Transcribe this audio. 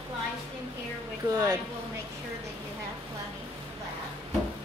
Supplies in here, which Good. I will make sure that you have plenty of that.